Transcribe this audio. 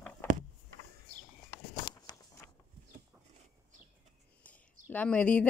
La medida.